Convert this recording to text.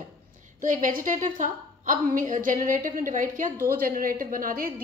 तो एक वेजिटेटिव था, अब जेनरेटिव ने डिवाइड किया, दो जेनरेटिव बना दिए।